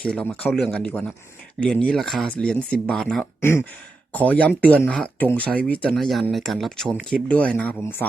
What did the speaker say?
เคเรามาเข้าเรื่องกันดีกว่านะเหรียญนี้ราคาเหรียญ10 บาทนะ ขอย้ำเตือนนะฮะจงใช้วิจารณญาณในการรับชมคลิปด้วยนะผมฝาก